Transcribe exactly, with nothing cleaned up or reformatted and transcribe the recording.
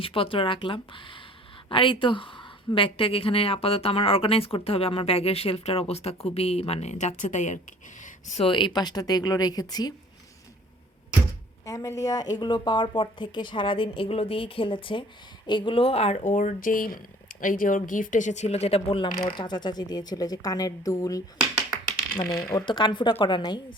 জিনিসপত্র রাখলাম। আর এই তো ব্যাগট্যাগ এখানে আপাতত আমার অর্গানাইজ করতে হবে, আমার ব্যাগের শেলফটার অবস্থা খুবই মানে যাচ্ছে তাই আর কি। সো এই পাশটাতে এগুলো রেখেছি। অ্যামেলিয়া এগুলো পাওয়ার পর থেকে সারাদিন এগুলো দিয়েই খেলেছে, এগুলো আর ওর যেই এই যে ওর গিফট এসেছিলো যেটা বললাম, ওর চাচা চাচি দিয়েছিল যে কানের দুল, মানে ওর তো কানফুটা করা নাই।